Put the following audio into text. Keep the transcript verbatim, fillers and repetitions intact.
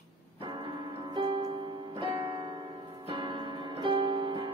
(no speech)